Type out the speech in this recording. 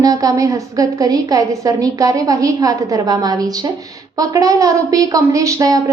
ગુના કામે હસ્તગત કરી કાયદેસરની કાર્યવાહી હાથ ધરવામાં આવી છે. પકડાયેલ આરોપી કમલેશ દયા.